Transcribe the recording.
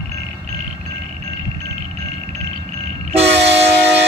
(no speech)